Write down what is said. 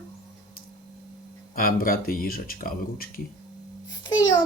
А брати їжачка в ручки? Стрьомно.